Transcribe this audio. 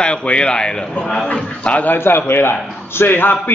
再回来了，然后它再回来，所以它必。